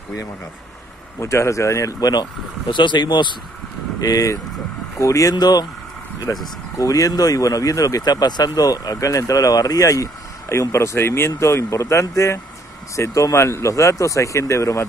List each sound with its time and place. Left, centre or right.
1.2 s speech: left
2.0 s speech: left
2.9 s speech: left
4.0 s speech: left
5.3 s speech: left
6.3 s speech: left
10.5 s speech: left